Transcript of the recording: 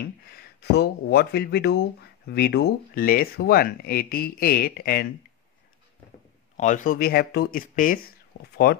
So what will we do? We do less 1, 88, and also we have to space for.